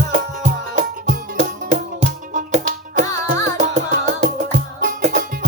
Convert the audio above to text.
আর পাবো না।